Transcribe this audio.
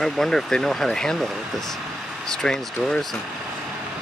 I wonder if they know how to handle it with this strange doors and.